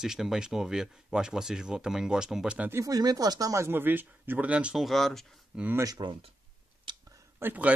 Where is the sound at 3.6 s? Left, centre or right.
Right.